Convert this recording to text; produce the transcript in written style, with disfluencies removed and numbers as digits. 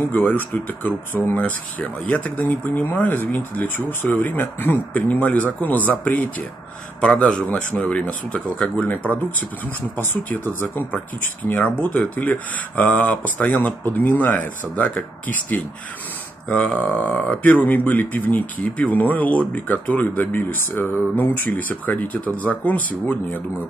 Говорю, что это коррупционная схема? Я тогда не понимаю, извините, для чего в свое время принимали закон о запрете продажи в ночное время суток алкогольной продукции, потому что, ну, по сути, этот закон практически не работает или постоянно подминается, да, как кистень. Первыми были пивники, пивное лобби, которые научились обходить этот закон. Сегодня, я думаю,